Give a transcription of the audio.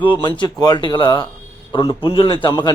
మంచి క్వాలిటీ గల రెండు పుంజులను అయితే అమ్మకానికి.